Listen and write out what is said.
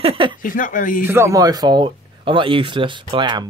It's not very easy. It's not my fault. I'm not useless. Well, I am.